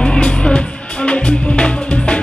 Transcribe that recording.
Alle people.